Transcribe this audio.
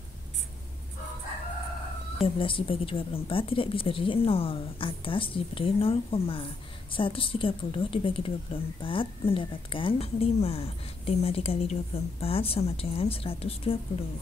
13 dibagi 24 tidak bisa diberi 0, atas diberi 0, 130 dibagi 24 mendapatkan 5. 5 dikali 24 sama dengan 120.